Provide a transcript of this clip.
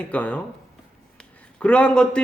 그러니까요. 그러한 것들.